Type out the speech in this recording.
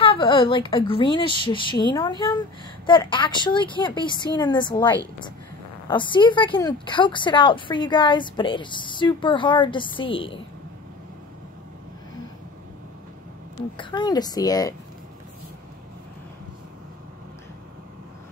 Have a greenish sheen on him that actually can't be seen in this light. I'll see if I can coax it out for you guys, but it is super hard to see. I kind of see it.